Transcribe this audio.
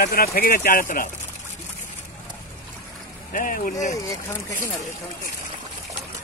तरफ फेंकी ना, चारों तरफ। एक फेंकी ना, एक।